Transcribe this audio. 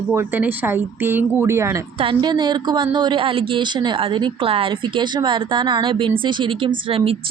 അതുപോലെ തന്നെ ശൈത്യയും കൂടിയാണ്. തന്റെ നേർക്ക് വന്ന ഒരു അലിഗേഷന് അതിന് ക്ലാരിഫിക്കേഷൻ വരുത്താനാണ് ബിൻസി ശരിക്കും ശ്രമിച്ചത്.